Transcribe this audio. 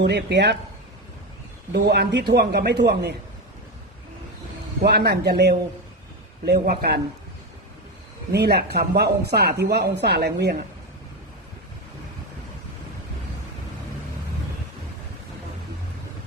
ดิเปียก ดูอันที่ท่วงกับไม่ท่วงนี่ ว่าอันนั้นจะเร็ว เร็วกว่ากัน นี่แหละคำว่าองศาที่ว่าองศาแรงเหวี่ยงอะ